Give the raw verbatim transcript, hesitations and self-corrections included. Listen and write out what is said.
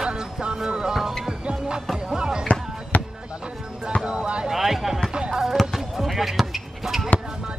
Right, Carmen. I got you.